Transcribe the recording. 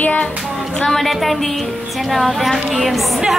Ya, selamat datang di channel The Hakim.